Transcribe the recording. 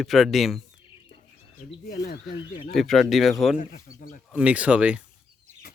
পিঁপড়ার ডিম এখন মিক্স হবে।